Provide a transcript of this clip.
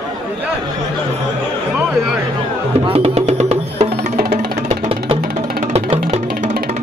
(no speech)